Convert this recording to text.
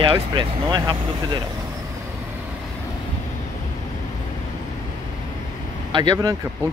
Real Expresso, não é Rápido Federal. Águia Branca, Ponte.